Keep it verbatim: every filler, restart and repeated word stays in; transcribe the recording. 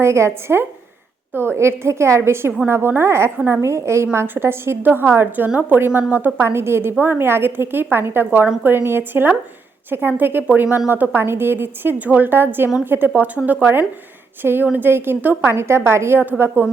হয়ে গেছে, তো এর থেকে আর বেশি ভুনাবো না। এখন আমি এই মাংসটা সিদ্ধ হওয়ার জন্য পরিমাণ মতো পানি দিয়ে দিব। আমি আগে থেকেই পানিটা গরম করে নিয়েছিলাম, সেখান থেকে পরিমাণ মতো পানি দিয়ে দিচ্ছি। ঝোলটা যেমন খেতে পছন্দ করেন সেই অনুযায়ী কিন্তু পানিটা বাড়িয়ে অথবা কমিয়ে।